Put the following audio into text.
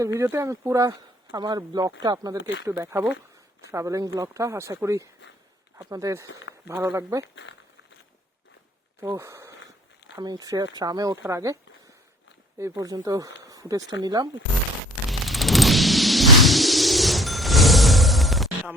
ভিডিওতে আমি পুরা আমার ব্লগটা আপনাদেরকে একটু দেখাবো, ট্রাভেলিং ব্লগটা। আশা করি আপনাদের ভালো লাগবে। তো আমি ট্রামে ওঠার আগে এই পর্যন্ত ফুটেজটা নিলাম।